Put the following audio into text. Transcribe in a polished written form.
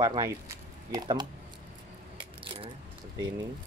Warna hitam. Nah, seperti ini.